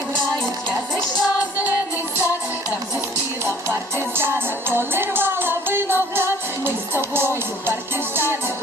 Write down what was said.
Грають, я зайшла в зелений сад, там зустріла партизана, коли рвала виноград. Ми з тобою, партизани.